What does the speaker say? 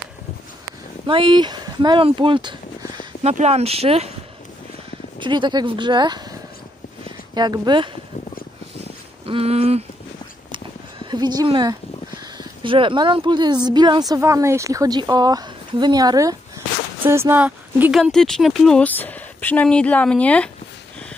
No i melon pult na planszy, czyli tak jak w grze, jakby. Widzimy, że melon pult jest zbilansowany, jeśli chodzi o wymiary, co jest na gigantyczny plus, przynajmniej dla mnie.